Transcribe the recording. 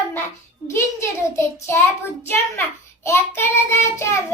గింజలు తెచ్చే బుజ్జమ్మ, ఎక్కడ దాచావు?